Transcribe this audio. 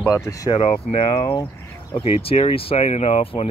About to shut off now. Okay, Terry signing off on.